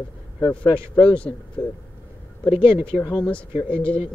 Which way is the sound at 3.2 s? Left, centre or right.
Centre.